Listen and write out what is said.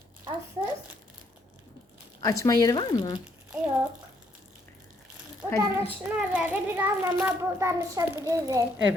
Asız Açma yeri var mı? Yok. Buradan açın bir anlama buradan açabilirim. Evet.